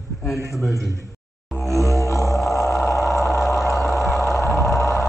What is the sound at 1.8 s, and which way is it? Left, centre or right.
Music, left.